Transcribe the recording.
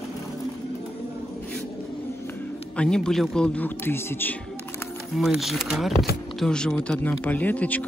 Они были около 2000. Magic Art. Тоже вот одна палеточка.